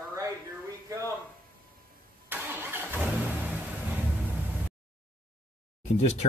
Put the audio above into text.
All right, here we come. You can just turn.